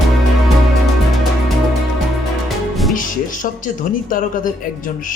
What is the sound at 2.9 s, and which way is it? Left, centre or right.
Speech, left.